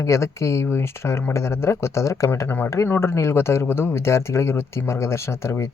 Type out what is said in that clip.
ಅದಕ್ಕೆ ಇವು ಇನ್ಸ್ಟಾಲ್ ಮಾಡಿದಾರೆ ಅಂದರೆ ಗೊತ್ತಾದರೆ ಕಮೆಂಟನ್ನು ಮಾಡಿರಿ. ನೋಡ್ರಿ, ಇಲ್ಲಿ ಗೊತ್ತಾಗಿರ್ಬೋದು, ವಿದ್ಯಾರ್ಥಿಗಳಿಗೆ ವೃತ್ತಿ ಮಾರ್ಗದರ್ಶನ ತರಬೇತಿ.